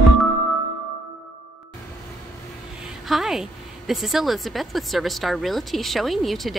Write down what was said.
Hi, this is Elizabeth with Service Star Realty showing you today.